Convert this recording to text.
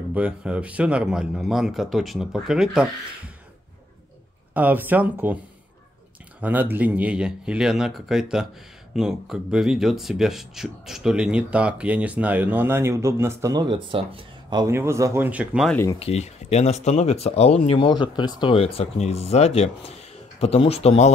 Бы все нормально, манка точно покрыта. А овсянку, она длиннее, или она какая-то, ну, как бы ведет себя что ли не так, я не знаю, но она неудобно становится, а у него загончик маленький, и она становится, а он не может пристроиться к ней сзади, потому что мало.